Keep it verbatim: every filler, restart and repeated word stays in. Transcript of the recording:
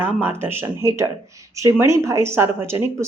માર્ગદર્શન હેઠળ શ્રી મણિભાઈ સાર્વજનિક.